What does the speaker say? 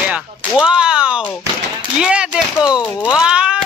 Wow, ये देखो, वाह।